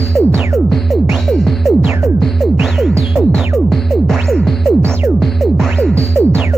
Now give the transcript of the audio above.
(no speech)